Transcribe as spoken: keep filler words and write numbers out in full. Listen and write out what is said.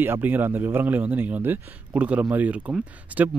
அப்படிங்கிற அந்த விவரங்களை வந்து நீங்கள் வந்து கொடுக்குற மாதிரி இருக்கும். ஸ்டெப்.